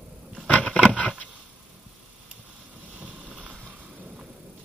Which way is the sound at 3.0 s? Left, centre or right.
Right.